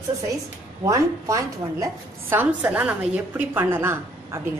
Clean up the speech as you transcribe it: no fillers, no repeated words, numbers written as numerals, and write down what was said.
Exercise 1.1ல sums எல்லாம் நம்ம எப்படி பண்ணலாம் அப்படிங்கிற.